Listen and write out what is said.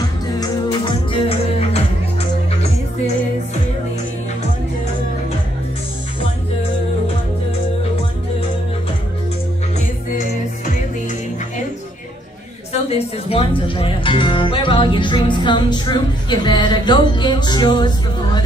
Wonder, Wonderland. Is this really Wonderland? Wonder, wonder, Wonderland. Is this really it? So this is Wonderland, where all your dreams come true. You better go get yours before.